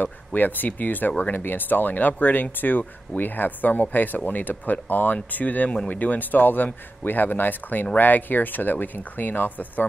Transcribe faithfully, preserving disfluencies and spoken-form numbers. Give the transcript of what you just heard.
We have C P Us that we're gonna be installing and upgrading to. We have thermal paste that we'll need to put on to them when we do install them. We have a nice clean rag here so that we can clean off the thermal